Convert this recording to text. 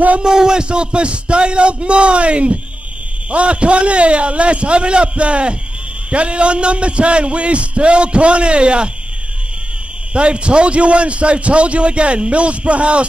One more whistle for State of Mind. I can't hear you. Let's have it up there. Get it on number 10. We still can't hear you. They've told you once, they've told you again. Millsborough House.